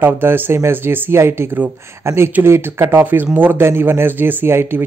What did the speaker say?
Of the same SJCIT group, and actually its cutoff is more than even SJCIT, which